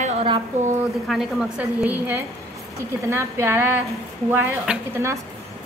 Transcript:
और आपको दिखाने का मकसद यही है कि कितना प्यारा हुआ है और कितना।